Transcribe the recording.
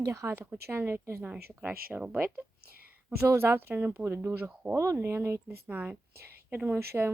Вдягати, хоча я навіть не знаю, що краще робити. Можливо, завтра не буде дуже холодно, я навіть не знаю. Я думаю, що я